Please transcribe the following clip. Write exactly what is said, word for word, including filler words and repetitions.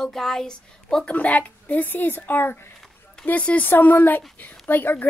Hello guys, welcome back. This is our, this is someone that, like our